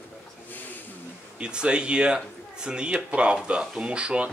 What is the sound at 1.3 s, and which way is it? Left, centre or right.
Speech, centre.